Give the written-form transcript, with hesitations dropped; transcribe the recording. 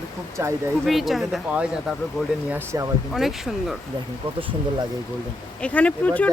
খুব চাহিদা, খুবই চাহিদা। পাওয়াই যায়, তারপরে গোল্ডেন নিয়ে আসছি আবার কিন্তু। অনেক সুন্দর। দেখেন কত সুন্দর লাগে এই গোল্ডেনটা। এখানে প্রচুর।